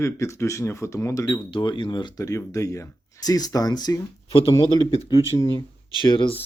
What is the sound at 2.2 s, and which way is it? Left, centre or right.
Speech, left.